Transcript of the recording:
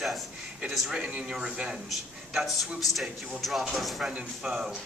Death, it is written in your revenge. That sweepstake you will draw both friend and foe.